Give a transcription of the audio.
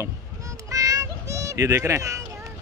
ये देख रहे हैं।